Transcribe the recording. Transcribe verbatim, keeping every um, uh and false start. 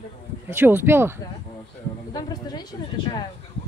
А что, успела? Да. Ну, там просто женщина такая.